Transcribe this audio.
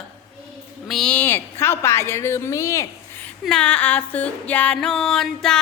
มีด เข้าป่าอย่าลืมมีด หน้าศึกอย่านอนใจ